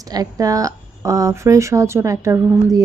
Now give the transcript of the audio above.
একটা ফ্রেশ হওয়ার জন্য একটা রুম দিয়ে।